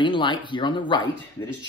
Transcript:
Green light here on the right that is